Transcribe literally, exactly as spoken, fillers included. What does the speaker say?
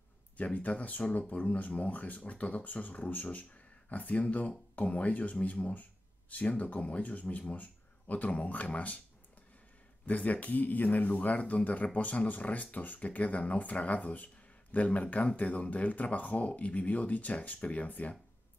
Y habitada sólo por unos monjes ortodoxos rusos, haciendo como ellos mismos, siendo como ellos mismos, otro monje más. Desde aquí y en el lugar donde reposan los restos que quedan naufragados del mercante donde él trabajó y vivió dicha experiencia.